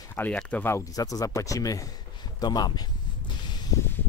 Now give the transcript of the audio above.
Ale jak to w Audi, za co zapłacimy, to mamy.